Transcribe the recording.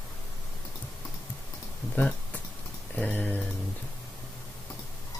That and.